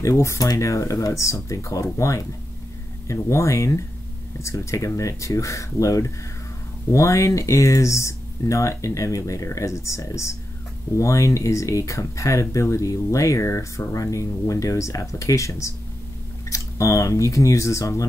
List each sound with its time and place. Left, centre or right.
0.0 s speech: left